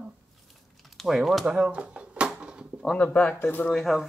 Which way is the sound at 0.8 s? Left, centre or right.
Centre.